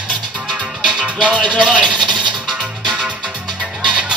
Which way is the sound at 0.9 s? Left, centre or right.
Right.